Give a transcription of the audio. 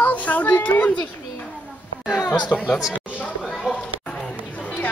Schau, die tun sich weh. Hast doch Platz.